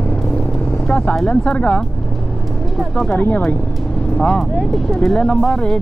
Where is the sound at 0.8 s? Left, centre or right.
Centre.